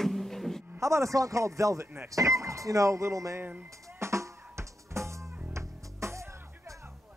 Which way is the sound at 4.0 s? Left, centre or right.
Right.